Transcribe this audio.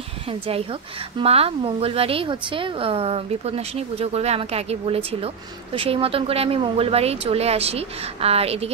যাই হোক, মা মঙ্গলবারেই হচ্ছে বিপদনাশিনী পুজো করবে, আমাকে আগে বলেছিল, তো সেই মতন করে আমি মঙ্গলবারেই চলে আসি। আর এদিকে